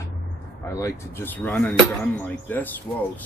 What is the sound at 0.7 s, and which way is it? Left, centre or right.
Speech, centre.